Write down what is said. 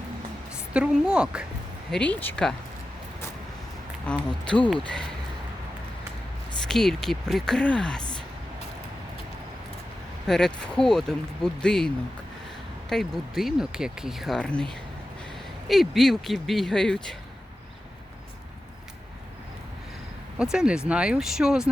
Струмок, річка. А отут скільки прикрас перед входом в будинок. Та й будинок який гарний. І білки бігають. Оце не знаю, що.